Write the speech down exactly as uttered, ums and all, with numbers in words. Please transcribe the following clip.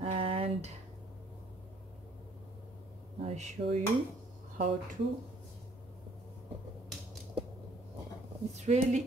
And I show you how to. It's really